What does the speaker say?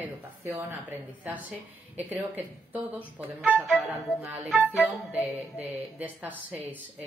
Educación, a aprendizaxe, e creo que todos podemos sacar algunha lección destas seis.